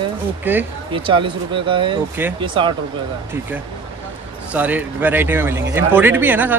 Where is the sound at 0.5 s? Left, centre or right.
Centre.